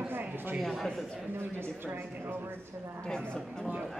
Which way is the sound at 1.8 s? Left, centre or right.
Right.